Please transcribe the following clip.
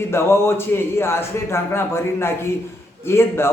દવાઓ છે એ આશરે ઢાંકણા ભરી નાખી. એ દવા.